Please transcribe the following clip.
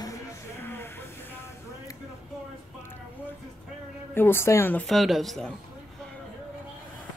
It will stay on the photos though.